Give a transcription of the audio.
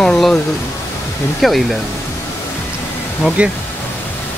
ഉള്ളത് എനിക്കറിയില്ലായിരുന്നു. നോക്കിയേ.